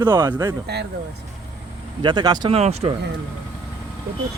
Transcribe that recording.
দেওয়া আছে, তাই তো? টায়ার দেওয়া আছে। যাতে গাছটা না নষ্ট হয়। হ্যাঁ, কত।